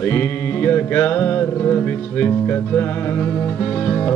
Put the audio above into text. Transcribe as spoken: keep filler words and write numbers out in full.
מריה גרה בצריף קטן.